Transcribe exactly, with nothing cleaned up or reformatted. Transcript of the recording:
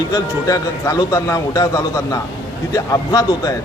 Cycle छोट्या चालवताना, मोठ्या चालवताना तिथे अपघात होत आहेत.